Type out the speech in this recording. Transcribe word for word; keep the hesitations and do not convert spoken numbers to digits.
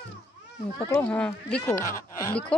पकड़ो, हाँ लिखो, अब लिखो।